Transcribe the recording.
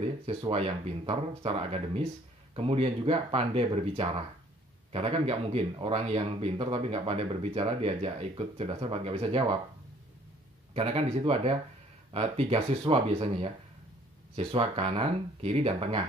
Siswa yang pintar secara akademis, kemudian juga pandai berbicara. Karena kan nggak mungkin orang yang pintar tapi nggak pandai berbicara diajak ikut cerdas cermat nggak bisa jawab. Karena kan di situ ada tiga siswa biasanya ya. Siswa kanan, kiri, dan tengah.